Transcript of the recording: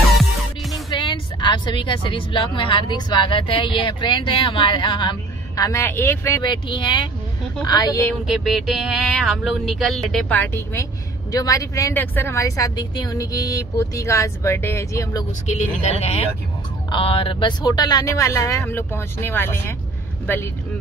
Good evening friends, आप सभी का सीरीज ब्लॉग में हार्दिक स्वागत है। ये फ्रेंड है हमारे, हमें एक फ्रेंड बैठी हैं, ये उनके बेटे हैं। हम लोग निकल बर्थडे पार्टी में, जो हमारी फ्रेंड अक्सर हमारे साथ दिखती हैं, उन्हीं की पोती का आज बर्थडे है जी। हम लोग उसके लिए निकल गए हैं और बस होटल आने वाला है, हम लोग पहुंचने वाले हैं।